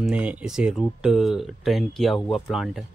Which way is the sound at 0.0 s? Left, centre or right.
Centre.